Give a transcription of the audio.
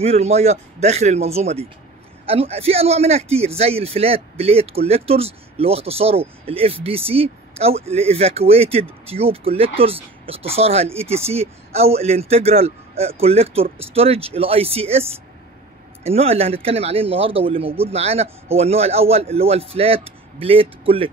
المية داخل المنظومة دي. في أنواع منها كتير زي ال flat plate collectors اللي هو اختصاره ال FPC، أو ال evacuated tube collectors اختصارها ال ETC، أو ال integral collector storage ال ICS. النوع اللي هنتكلم عليه النهارده واللي موجود معانا هو النوع الأول اللي هو ال flat plate collector.